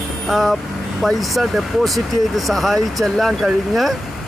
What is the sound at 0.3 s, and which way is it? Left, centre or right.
Speech, centre.